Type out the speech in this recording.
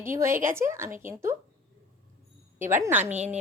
Ready হয়ে গেছে, আমি কিন্তু এবার নামিয়ে নেব।